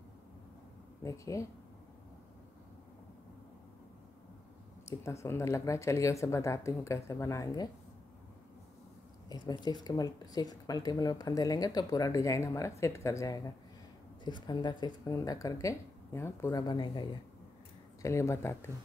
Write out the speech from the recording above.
देखिए कितना सुंदर लग रहा है। चलिए उसे बताती हूँ कैसे बनाएंगे। इसमें 6 मल्टीपल में फंदे लेंगे तो पूरा डिज़ाइन हमारा सेट कर जाएगा। 6 फंदा 6 फंदा करके यहाँ पूरा बनेगा ये। चलिए बताती हूँ।